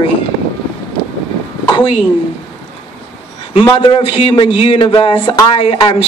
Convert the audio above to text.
Queen, mother of human universe, I am.